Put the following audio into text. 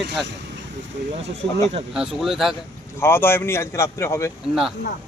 থাকে। বুঝতে পেরেছি, মানে সব শুকনোই থাকে। হ্যাঁ, শুকনোই থাকে। খাওয়া দাওয়া এমনি আজকে রাত্রে হবে? না।